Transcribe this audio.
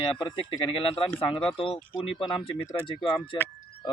प्रत्येक ठिकाणी गेल्यानंतर आम्ही सांगत राहतो, कोणी पण आमच्या मित्रांचे किंवा आमच्या.